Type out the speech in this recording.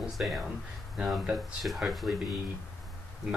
Down. That should hopefully be.